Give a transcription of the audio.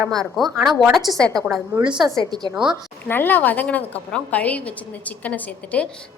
இருக்கும். ஆனால் உடச்சி சேர்த்தக்கூடாது, முழுசாக சேர்த்திக்கணும். நல்லா வதங்கினதுக்கப்புறம் கழுவி வச்சுருந்த சிக்கனை சேர்த்துட்டு.